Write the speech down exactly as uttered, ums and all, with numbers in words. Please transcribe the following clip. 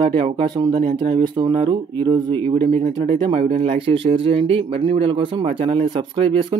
దాటే అవకాశం ఉందని అంచనా వేస్తూ ఉన్నారు. ఈరోజు ఈ వీడియో మీకు నచ్చినట్టయితే మా వీడియోని లైక్ చేసి షేర్ చేయండి. మరిన్ని వీడియోల కోసం మా ఛానల్ని సబ్స్క్రైబ్ చేసుకుని.